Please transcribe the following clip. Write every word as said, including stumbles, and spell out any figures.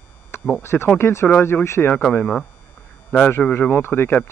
Bon, c'est tranquille sur le reste du rucher, hein, quand même. Hein. Là, je, je montre des captures.